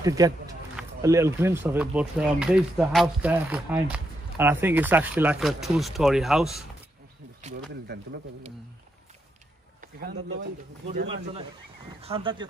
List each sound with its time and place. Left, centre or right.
0.0 s speech: centre
9.8 s speech: right
10.9 s speech: centre